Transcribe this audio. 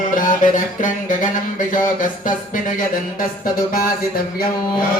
ద్రావిరక్రం గగనం విశోకస్తస్మిను యదంతస్తదుపాసితవ్యం.